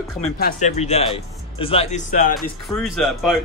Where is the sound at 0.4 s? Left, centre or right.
Centre.